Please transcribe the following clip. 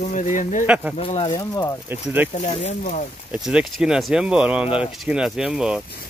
Deganda bug'lari ham bor. Ichida kattalari ham bor. Ichida kichkinasi ham bor, mana bunaqa kichkinasi ham bor.